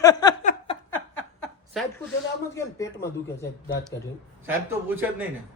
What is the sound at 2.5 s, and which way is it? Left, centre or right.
Speech, centre.